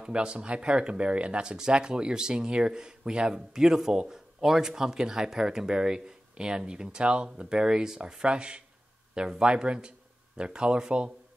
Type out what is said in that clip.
About some Hypericum berry, and that's exactly what you're seeing here. We have beautiful orange pumpkin Hypericum berry, and you can tell the berries are fresh, they're vibrant, they're colorful.